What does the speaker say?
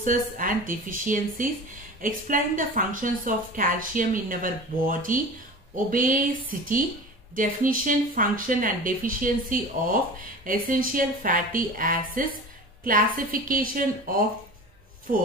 And deficiencies. Explain the functions of calcium in our body. Obesity, definition, function and deficiency of essential fatty acids, classification of food.